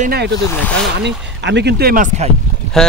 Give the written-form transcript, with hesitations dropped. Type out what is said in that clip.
না, এটা দিই না, কারণ আমি কিন্তু এই মাছ খাই। হ্যাঁ।